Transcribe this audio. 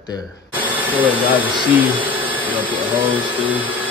There. So as y'all can see, we gonna put holes through.